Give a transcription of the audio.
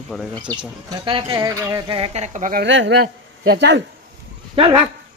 पड़ेगा चाचा। चल चल भाग।